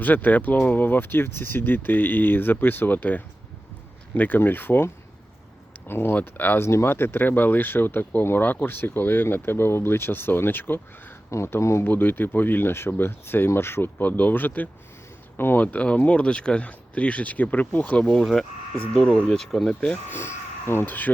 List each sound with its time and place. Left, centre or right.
0.0 s speech: left
5.9 s speech: left
6.6 s speech: left
11.4 s speech: left
11.9 s speech: left
15.6 s speech: left
18.0 s speech: centre
20.1 s speech: left